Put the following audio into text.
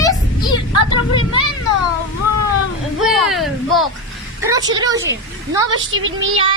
І одновременно в бок. Короче, друзі, новості відміняють.